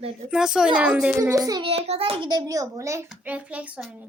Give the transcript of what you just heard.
Nasıl oynandığını. 30. Seviyeye kadar gidebiliyor bu. Refleks oyunu.